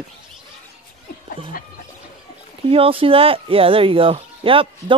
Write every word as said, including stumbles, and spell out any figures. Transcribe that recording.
Can you all see that? Yeah, there you go. Yep. Don't.